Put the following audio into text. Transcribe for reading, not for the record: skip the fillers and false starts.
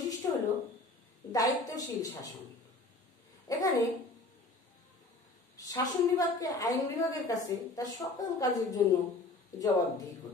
বৈশিষ্ট্য হলো দায়িত্বশীল শাসন। এখানে শাসন বিভাগকে আইন বিভাগের কাছে তার সকল কাজের জন্য জবাবদিহি করতে।